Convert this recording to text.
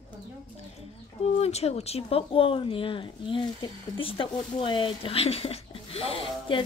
Ua ntshe kuv tsis paub ua niam, kuv twb tsis tau ua dua. Ces.